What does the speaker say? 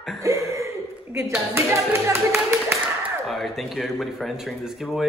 Good job, good job, good job, good job, good job. All right, thank you everybody for entering this giveaway.